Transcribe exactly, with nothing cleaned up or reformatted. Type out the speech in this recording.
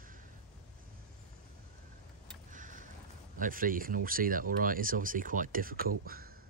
Hopefully you can all see that all right. It's obviously quite difficult.